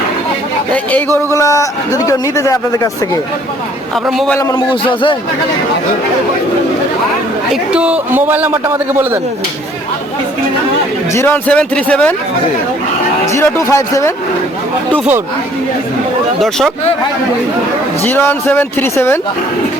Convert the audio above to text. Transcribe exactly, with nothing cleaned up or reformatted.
এ- এই গরুগুলা যদি কেউ নিতে চায় আপনাদের কাছ থেকে, আপনার মোবাইল নাম্বার মুখস্থ আছে? একটু মোবাইল নাম্বারটা আমাদেরকে বলে দেন। Zero one seven three seven zero two five seven two four. দর্শক, zero one seven three seven.